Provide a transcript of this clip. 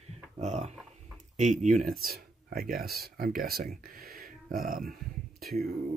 8 units, I guess, I'm guessing. 2,